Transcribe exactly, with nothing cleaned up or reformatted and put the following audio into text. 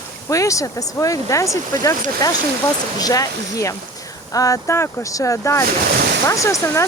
Пишете своїх десять подяк за те, що у вас вже є. А також е, далі, ваше основне.